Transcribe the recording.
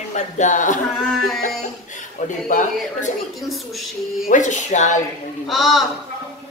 Madam. Hi. O, diba? We're making sushi. Where's social? Ah.